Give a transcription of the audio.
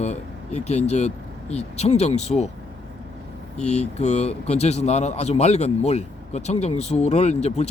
이렇게 이제 이 청정수, 이 그 근처에서 나는 아주 맑은 물, 그 청정수를 이제.